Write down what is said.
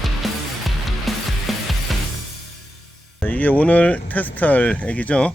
이게 오늘 테스트할 에기죠.